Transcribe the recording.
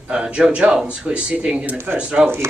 Joe Jones, who is sitting in the first row here.